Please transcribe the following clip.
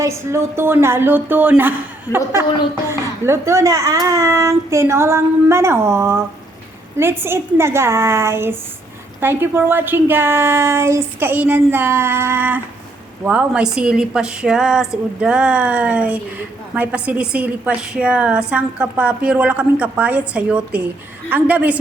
Guys, luto na, luto na. Luto, luto na. Luto na ang tinolang manok. Let's eat na, guys. Thank you for watching, guys. Kainan na. Wow, may sili pa siya, si Uday. May pasili-sili pa siya. Saan ka pa? Pero wala kaming kapayat sa yote. Ang the best.